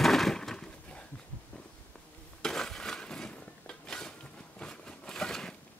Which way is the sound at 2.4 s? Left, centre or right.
Centre.